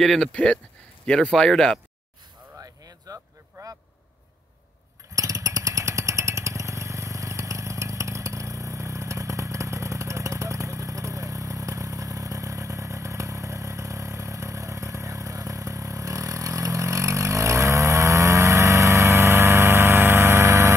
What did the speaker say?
Get in the pit, get her fired up. All right, hands up, they're prop.